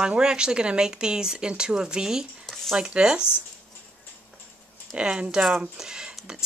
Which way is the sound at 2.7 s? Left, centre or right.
Centre.